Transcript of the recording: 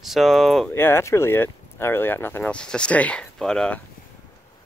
So yeah, that's really it. I really got nothing else to say, but.